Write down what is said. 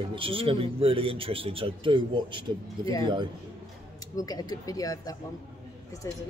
Which is going to be really interesting. So do watch the video. We'll get a good video of that one because there's a